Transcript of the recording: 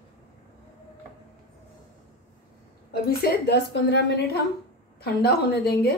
अब इसे 10-15 मिनट हम ठंडा होने देंगे।